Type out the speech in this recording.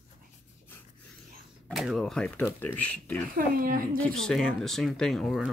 You're a little hyped up there, dude. You keep saying the same thing over and over.